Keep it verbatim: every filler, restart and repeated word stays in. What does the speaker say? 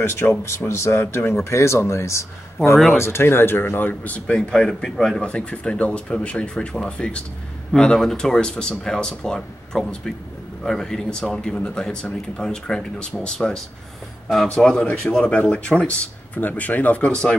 First jobs was uh, doing repairs on these. uh, Oh, really? When I was a teenager, and I was being paid a bit rate of, I think, fifteen dollars per machine for each one I fixed. Mm. Uh, they were notorious for some power supply problems, big overheating and so on, given that they had so many components crammed into a small space. Um, so I learned actually a lot about electronics from that machine. I've got to say,